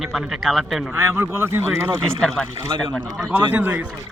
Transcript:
পানিটা কালারটা আমার গলা চেঞ্জ হয়ে গেছে। তিস্তার পানি, তিস্তার পানি। গলা চেঞ্জ হয়ে গেছে।